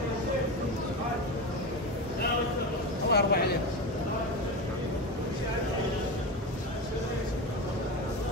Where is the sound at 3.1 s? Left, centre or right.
Left.